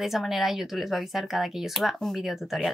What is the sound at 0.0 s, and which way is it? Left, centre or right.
A woman's voice, centre.